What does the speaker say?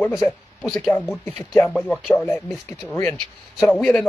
When I say pussy can't good if it can't buy you a car like Miss Kitty Range. So that we then.